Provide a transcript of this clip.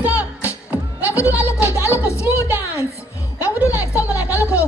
Up. We have to do a little smooth dance. We have to do like something like a little.